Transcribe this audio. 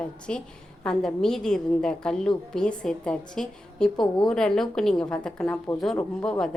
அந்த மீதி இருந்த கல் உப்பையும் சேர்த்தாச்சு. இப்போ ஓரளவுக்கு நீங்கள் வதக்கினா போதும், ரொம்ப.